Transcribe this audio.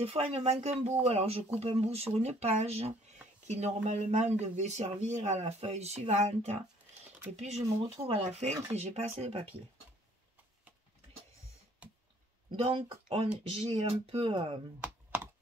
Des fois, il me manque un bout, alors je coupe un bout sur une page qui normalement devait servir à la feuille suivante. Et puis, je me retrouve à la fin que j'ai pas assez de papier. Donc, j'ai un peu.